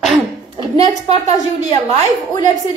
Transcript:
البنات بارطاجيو ليا ال live ولابسه.